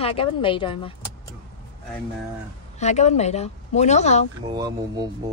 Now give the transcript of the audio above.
Hai cái bánh mì rồi mà. Em Hai cái bánh mì đâu? Mua nước không? Mua.